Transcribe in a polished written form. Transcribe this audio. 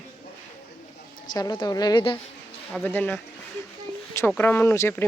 ચાલો તો લઈ લીધા. આ બધાના છોકરાઓનું છે.